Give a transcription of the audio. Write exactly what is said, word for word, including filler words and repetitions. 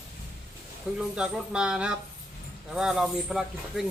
เพิ่งลงจากรถมานะครับ แต่ว่าเรามีภารกิจเร่ง